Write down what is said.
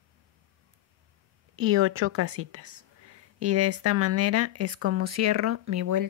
Y 8 casitas. Y de esta manera es como cierro mi vuelta.